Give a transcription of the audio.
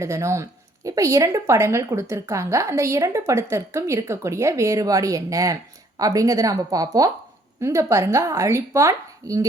எழுதணும். இப்போ இரண்டு படங்கள் கொடுத்துருக்காங்க. அந்த இரண்டு படத்திற்கும் இருக்கக்கூடிய வேறுபாடு என்ன அப்படிங்கிறத நாம் பார்ப்போம். இங்கே பாருங்கள், அழிப்பான், இங்கே.